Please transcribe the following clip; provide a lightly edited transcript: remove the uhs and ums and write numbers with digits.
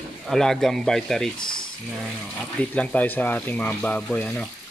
Alagang Vitarich na ano, update lang tayo sa ating mga baboy ano.